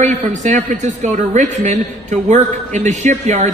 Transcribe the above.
From San Francisco to Richmond to work in the shipyards.